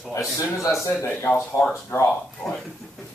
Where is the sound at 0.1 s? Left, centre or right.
Left.